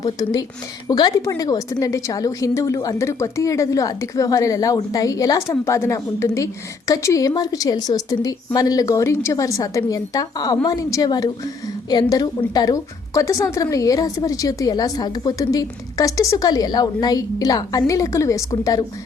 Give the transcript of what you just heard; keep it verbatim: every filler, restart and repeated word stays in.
పోతుంది. ఉగాది పండుగ వస్తుందంటే చాలు హిందువులు అందరూ కొత్త ఏడాదిలో ఆర్థిక వ్యవహారాలు ఎలా ఉంటాయి, ఎలా సంపాదన ఉంటుంది, ఖర్చు ఏ మార్కు చేయాల్సి వస్తుంది, మనల్ని గౌరవించేవారు శాతం ఎంత, అవమానించేవారు ఎందరూ ఉంటారు, కొత్త సంవత్సరంలో ఏ రాశి వారి జీవితం ఎలా సాగిపోతుంది, కష్ట సుఖాలు ఎలా ఉన్నాయి, ఇలా అన్ని లెక్కలు వేసుకుంటారు.